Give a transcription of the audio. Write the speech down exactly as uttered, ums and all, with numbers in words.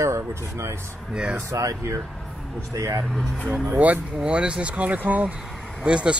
Which is nice. Yeah. On the side here, which they added, which is real nice. What What is this color called? This is the